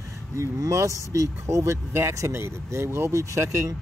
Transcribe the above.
You must be COVID vaccinated. They will be checking.